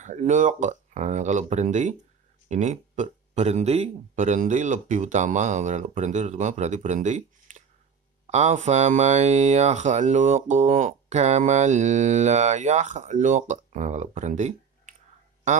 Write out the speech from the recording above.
Nah, kalau berhenti, ini berhenti lebih utama. Kalau berhenti lebih utama berarti berhenti. Afaman yakhluqu kaman la yakhluq. Nah, kalau berhenti.